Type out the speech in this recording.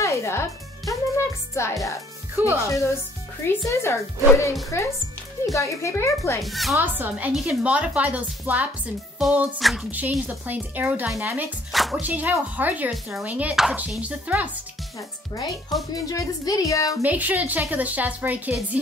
Side up and the next side up. Cool. Make sure those creases are good and crisp. You got your paper airplane. Awesome. And you can modify those flaps and folds so you can change the plane's aerodynamics or change how hard you're throwing it to change the thrust. That's right. Hope you enjoyed this video. Make sure to check out the Shaftesbury Kids